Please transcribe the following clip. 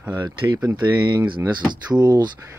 taping things, and this is tools.